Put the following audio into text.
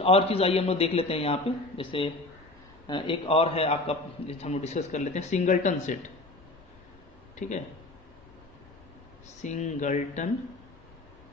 और चीज़ आइए हम लोग देख लेते हैं यहाँ पे, जैसे एक और है आपका, हम लोग डिस्कस कर लेते हैं सिंगलटन सेट, ठीक है, सिंगलटन।